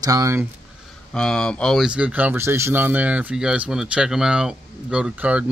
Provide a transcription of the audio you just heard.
Time. Always good conversation on there. If you guys want to check them out, go to Card.